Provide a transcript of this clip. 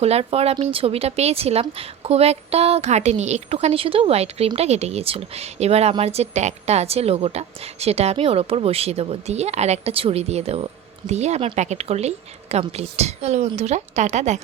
খোলার পর আমি ছবিটা পেয়েছিলাম, খুব একটা ঘাটেনি, একটুখানি শুধু হোয়াইট ক্রিমটা ঘেটে গিয়েছিলো। এবার আমার যে ট্যাগটা আছে, লোগোটা, সেটা আমি ওর ওপর বসিয়ে দেবো, দিয়ে আর একটা ছুরি দিয়ে দেবো, দিয়ে আমার প্যাকেট করলেই কমপ্লিট। চলো বন্ধুরা, টাটা, দেখা।